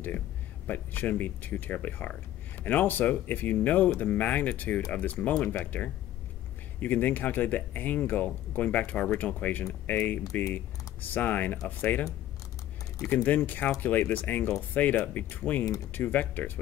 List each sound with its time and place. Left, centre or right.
0.7 s speech: left
6.8 s speech: left
13.0 s speech: left